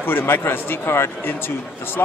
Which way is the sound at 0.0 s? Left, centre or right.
Left.